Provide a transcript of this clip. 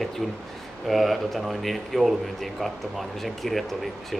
Ketjun joulumyyntiin katsomaan, niin sen kirjat oli.